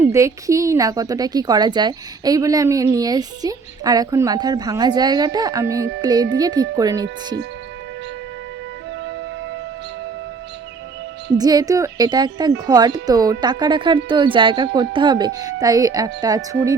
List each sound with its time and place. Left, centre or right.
0.1 s a woman's voice: centre
11.3 s a woman's voice: centre